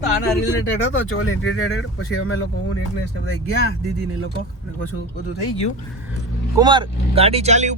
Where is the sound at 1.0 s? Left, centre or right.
Left.